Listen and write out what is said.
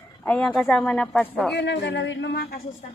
Ayan, kasama na paso. Huwag yun ang galawin mo mga kasi.